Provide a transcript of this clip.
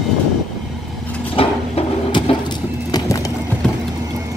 (no speech)